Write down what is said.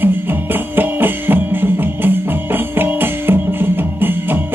(no speech)